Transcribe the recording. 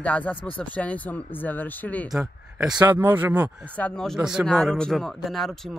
Da, sad smo sa pšenicom završili. Da. E sad možemo da se molimo da naručimo.